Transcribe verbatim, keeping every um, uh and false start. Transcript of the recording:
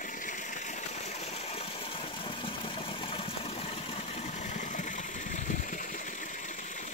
(no speech)